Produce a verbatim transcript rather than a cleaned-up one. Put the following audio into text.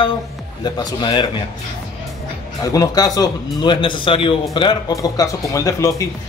Le pasó una hernia. En algunos casos no es necesario operar, otros casos como el de Floki.